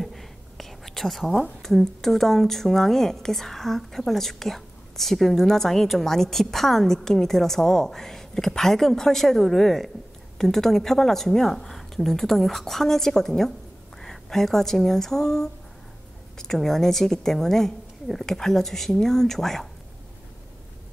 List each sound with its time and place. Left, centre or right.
0.0 s whispering: centre
1.6 s a woman's voice: centre